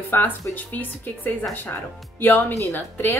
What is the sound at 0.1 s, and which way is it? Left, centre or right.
A woman's voice, left.